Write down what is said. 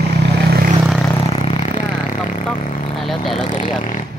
หญ้าตอกตอกนะแล้วแต่เราจะเรียก